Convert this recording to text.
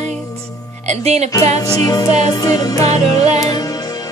And in a puff she flies to the motherland.